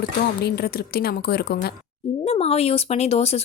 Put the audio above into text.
கொடுத்தோம் அப்படின்ற திருப்தி நமக்கும் இருக்குங்க. இந்த மாவு யூஸ் பண்ணி தோசை.